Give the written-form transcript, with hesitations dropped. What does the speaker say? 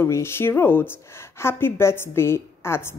She wrote, "Happy birthday at